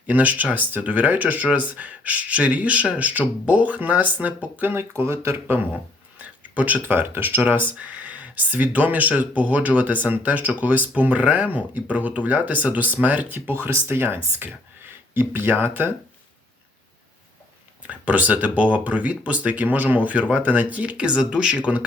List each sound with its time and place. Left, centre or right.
0.1 s speech: right
4.5 s speech: right
6.2 s speech: right
17.8 s speech: right